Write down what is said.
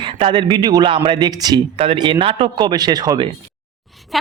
তাদের ভিডিওগুলো আমরা দেখছি, তাদের এই নাটক কবে শেষ হবে?